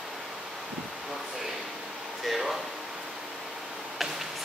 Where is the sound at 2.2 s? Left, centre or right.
Centre.